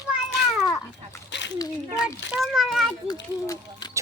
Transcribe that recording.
ছোট্ট মালা দিদি।